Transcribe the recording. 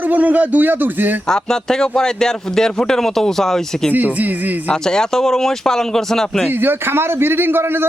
উপর মনে হয় 2 হাত উঠছে। আপনার থেকেও প্রায় 1.5 ফুটের মতো উঁচা হয়েছে কিন্তু। জি জি জি। আচ্ছা, এত বড় মহিষ পালন করছেন আপনি? জি, ওই খামারে ব্রিডিং করানোর।